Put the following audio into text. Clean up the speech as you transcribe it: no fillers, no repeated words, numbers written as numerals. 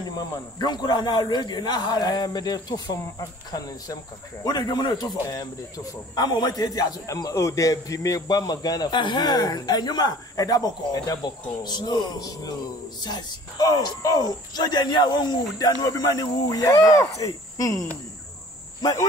Nnwuma ma no. Dwonkoro anaa reggae na highlife? Mede to fam aka ne nsɛm kakra. Wode dwom no to fam? Mede to fam. Ama wɔn atiatia so. Ama o daabi, mebɔ ama Ghana fo biara. Ɛnwom a ɛda bɔkɔɔ. Ɛda bɔkɔɔ. Slow. Slow. Sasi. Oh, sogyani a wɔnwu da no obi ma ne wu yɛ sei. Ma.